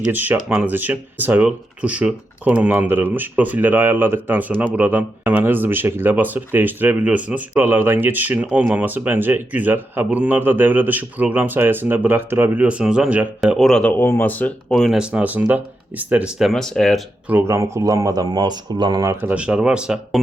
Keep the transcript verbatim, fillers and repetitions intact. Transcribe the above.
Geçiş yapmanız için kısa yol tuşu konumlandırılmış. Profilleri ayarladıktan sonra buradan hemen hızlı bir şekilde basıp değiştirebiliyorsunuz. Buralardan geçişin olmaması bence güzel. Ha, bunları da devre dışı program sayesinde bıraktırabiliyorsunuz ancak e, orada olması oyun esnasında ister istemez eğer programı kullanmadan mouse kullanan arkadaşlar varsa.